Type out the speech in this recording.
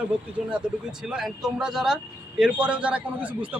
ভর্তির জন্য এতটুকুই ছিল। অ্যান্ড তোমরা যারা এরপরেও যারা কোনো কিছু বুঝতে